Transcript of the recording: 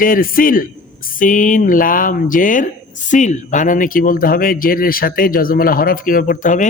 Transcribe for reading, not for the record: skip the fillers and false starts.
জের seal, scene লাম জের সিল। বানানে কি বলতে হবে? জেরের সাথে জজমালা হরফ কিভাবে পড়তে হবে?